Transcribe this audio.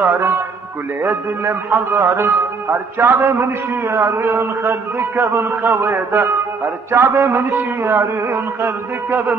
كل يد اللي محضرن هر شعب من شيارين خلدك بن خويدا، هر شعب من شيارين خلدك بن.